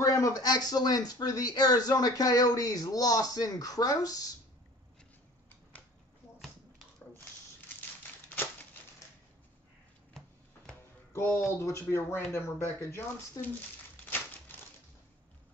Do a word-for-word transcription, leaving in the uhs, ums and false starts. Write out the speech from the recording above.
Program of Excellence for the Arizona Coyotes, Lawson Crouse. Lawson Crouse. Gold, which will be a random Rebecca Johnston.